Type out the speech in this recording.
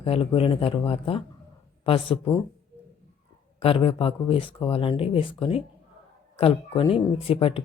గోలిన తర్వాత పసుపు, కరివేపాకు వేసుకోవాలండి. వేసుకొని కలుపుకొని మిక్సీ పట్టి.